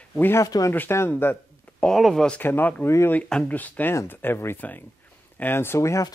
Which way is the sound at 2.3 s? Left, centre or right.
Left.